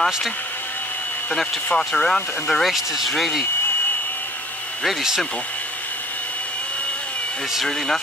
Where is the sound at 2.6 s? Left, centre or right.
Centre.